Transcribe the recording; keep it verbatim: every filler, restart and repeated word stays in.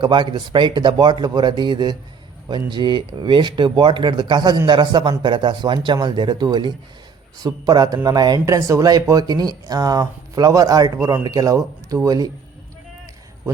ಬಾಕಿದ Sprite the bottle ಪೂರ ದೀದ್ ಒಂಜಿ ವೇಸ್ಟ್ ಬಾಟ್ಲ್ ಡ್ದ್ ಕಸದಿಂದ ರಸ ಪನ್ಪೆರತ, ಸೊ ಅಂಚ ಮಲ್ದೆರ್ ತೂವೊಲಿ. ಸೂಪರ್ ಆತುಂಡು. ನನ ಎಂಟ್ರೆನ್ಸ್ ಉಲಾಯಿ ಪೋಕಿನಿ ಫ್ಲವರ್ ಆರ್ಟ್ ಪೂರ ಉಂಡು ಕೆಲವು ತೂವೊಲಿ.